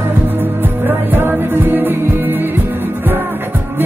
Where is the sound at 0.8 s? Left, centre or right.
Right.